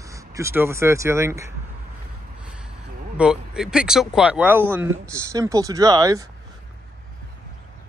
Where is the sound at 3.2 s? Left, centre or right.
Centre.